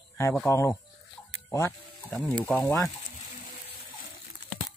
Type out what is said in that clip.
Hai ba con luôn. Quá, tẩm nhiều con quá.